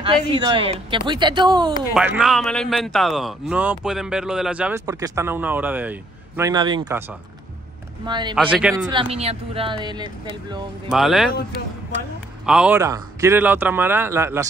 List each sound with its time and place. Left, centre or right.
0.0 s speech: centre
2.0 s a man's voice: centre
8.4 s a man's voice: centre
8.9 s speech: right
10.9 s a man's voice: centre
12.4 s speech: centre